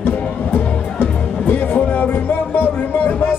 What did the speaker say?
If una remember, remember.